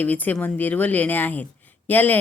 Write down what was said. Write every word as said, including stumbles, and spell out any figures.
देवीचे मंदिर व लेण्या आहेत. या.